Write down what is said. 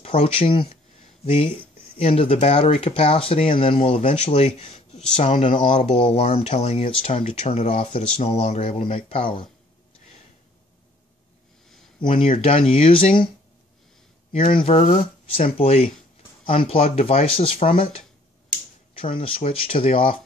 Approaching the end of the battery capacity, and then will eventually sound an audible alarm telling you it's time to turn it off, that it's no longer able to make power. When you're done using your inverter, simply unplug devices from it, turn the switch to the off.